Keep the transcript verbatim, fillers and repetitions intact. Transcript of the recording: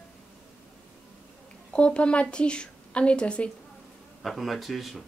Ko pamatishu anoita sei? Apa matishu.